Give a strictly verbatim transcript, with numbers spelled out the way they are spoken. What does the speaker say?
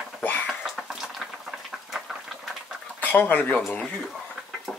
哇，汤还是比较浓郁啊。